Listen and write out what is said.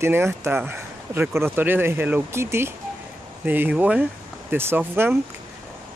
Tienen hasta recordatorios de Hello Kitty, de Bivol, de Softbank.